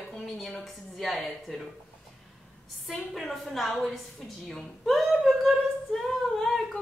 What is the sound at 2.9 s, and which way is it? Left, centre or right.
Speech, centre.